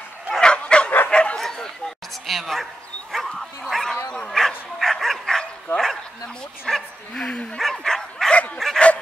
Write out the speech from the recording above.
Eva. Kak?